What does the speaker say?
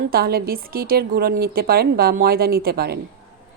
তাহলে বিস্কিটের গুঁড়ো নিতে পারেন বা ময়দা নিতে পারেন।